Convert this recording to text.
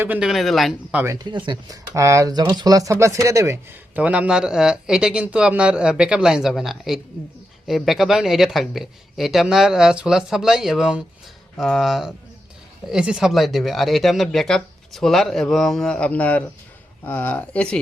কিন্তু এখানে লাইন পাবেন, ঠিক আছে। আর যখন সোলার সাপ্লাই ছেড়ে দেবে তখন আপনার এটা কিন্তু আপনার ব্যাকআপ লাইন যাবে না, এই ব্যাকআপ লাইন এটা থাকবে। এটা আপনার সোলার সাপ্লাই এবং এসি সাপ্লাই দেবে। আর এটা আপনার ব্যাকআপ সোলার এবং আপনার এসি।